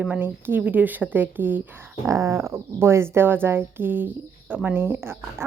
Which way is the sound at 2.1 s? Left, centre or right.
Right.